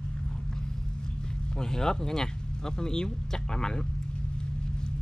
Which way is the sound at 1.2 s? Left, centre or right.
Centre.